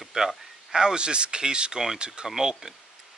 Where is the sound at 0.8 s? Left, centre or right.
Right.